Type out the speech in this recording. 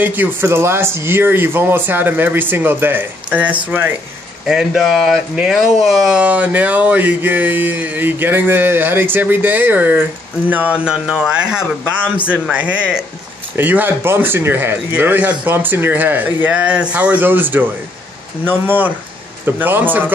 Thank you. For the last year, you've almost had them every single day. That's right. And now are you getting the headaches every day, or? No, no, no. I have bumps in my head. You had bumps in your head. Yes. Really had bumps in your head. Yes. How are those doing? No more. The bumps have